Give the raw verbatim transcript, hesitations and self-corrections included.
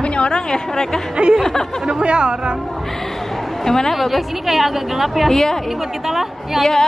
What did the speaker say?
Punya orang ya mereka? Iya, udah punya orang. Yang mana bagus? Ini kayak agak gelap ya. Iya. Ini buat kita lah. Iya.